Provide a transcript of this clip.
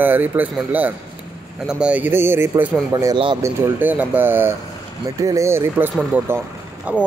ரீப்ளேஸ்மெண்ட்டில் நம்ம இதையே ரீப்ளேஸ்மெண்ட் பண்ணிடலாம் அப்படின்னு சொல்லிட்டு நம்ம மெட்டீரியலையே ரீப்ளேஸ்மெண்ட் போட்டோம். அப்போ.